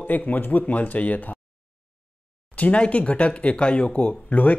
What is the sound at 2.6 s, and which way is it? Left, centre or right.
Speech, left.